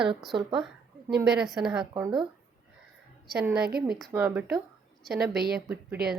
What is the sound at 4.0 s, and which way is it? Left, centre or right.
A woman's voice, centre.